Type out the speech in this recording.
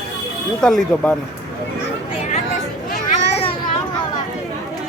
ઉતાર લીધો બારનો.